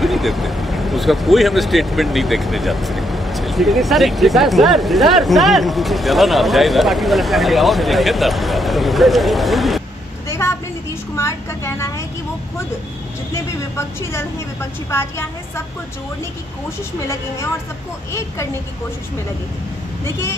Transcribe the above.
नहीं देते, उसका कोई हम स्टेटमेंट नहीं देखने जाते। Sir sir sir sir चलो ना, आप जाइए ना और देखें ना। तो देखा आपने, नीतीश कुमार का कहना है कि वो खुद जितने भी विपक्षी दल हैं, विपक्षी पार्टियां हैं, सबको जोड़ने की कोशिश में लगे हैं और सबको एक करने की कोशिश में लगे हैं। देखिए,